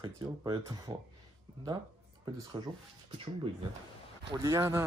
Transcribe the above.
Хотел, поэтому да, пойду схожу, почему бы и нет. Ульяна.